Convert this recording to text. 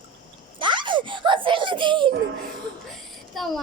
Ah, hazırlı değil. Tamam.